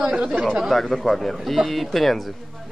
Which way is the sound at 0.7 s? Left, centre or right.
Centre.